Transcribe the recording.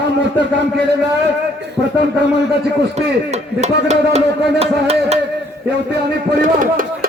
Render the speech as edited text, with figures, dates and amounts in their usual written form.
मोठं काम केलेलं आहे. प्रथम क्रमांकाची कुस्ती दीपक दादा लोखंडे साहेब, येवते आणि परिवार.